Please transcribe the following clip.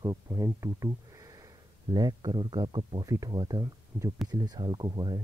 0.22 लाख करोड़ का आपका प्रॉफिट हुआ था जो पिछले साल को हुआ है।